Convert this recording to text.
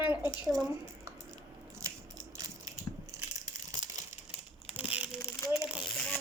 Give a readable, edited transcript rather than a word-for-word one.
Hemen açalım. Böyle paketi.